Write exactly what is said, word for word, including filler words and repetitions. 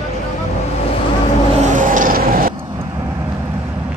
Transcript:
(no speech)